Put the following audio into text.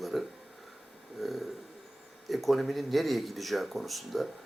Ekonominin nereye gideceği konusunda.